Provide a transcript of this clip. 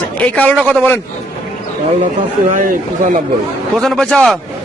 এই কালোটা কত বলেন? 95। 95 চাওয়া।